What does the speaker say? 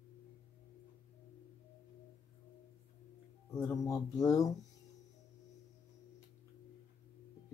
A little more blue.